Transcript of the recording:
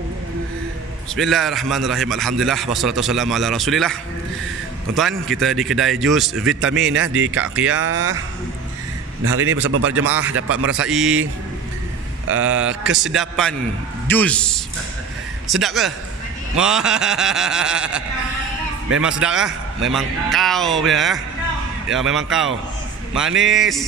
Bismillahirrahmanirrahim. Alhamdulillah wassalatu wassalamu ala Rasulillah. Tuan-tuan, kita di kedai jus vitamin ya di Kak Qia. Dan hari ini bersama para jemaah dapat merasai kesedapan jus. Sedap ke? Memang sedap ah. Memang kau punya ah. Ya, memang kau. Manis.